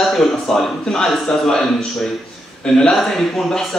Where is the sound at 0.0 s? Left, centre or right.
Centre.